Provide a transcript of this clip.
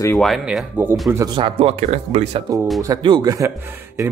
Rewind ya. Gue kumpulin satu-satu, akhirnya beli satu set juga. Ini.